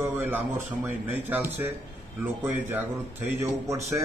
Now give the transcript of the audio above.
હવે લાંબો સમય નહીં ચાલશે. લોકોએ જાગૃત થઈ જવું પડશે.